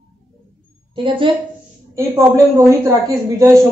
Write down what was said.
ঠিক আছে? এই প্রবলেম রোহিত, রাকেশ, বিজয়।